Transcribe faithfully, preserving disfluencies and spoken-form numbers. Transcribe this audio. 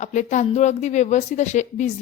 आपले तांदूळ अगदी व्यवस्थित असे भिजले.